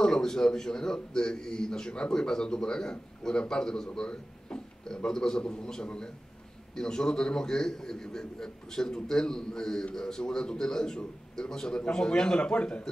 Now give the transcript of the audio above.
La Universidad Misionera y Nacional, porque pasa todo por acá, o gran parte pasa por acá, gran parte pasa por Formosa en realidad. Y nosotros tenemos que ser la segunda tutela de eso. Tenemos esa Estamos cuidando la puerta.